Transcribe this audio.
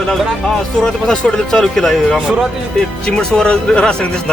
हा, सुरुवातीपासून सोडलं चालू केला आहे आम्हाला. एक चिमट सुवर रासायनिक दिसणार.